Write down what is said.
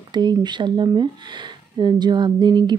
तो इंशाल्लाह मैं जवाब देने की।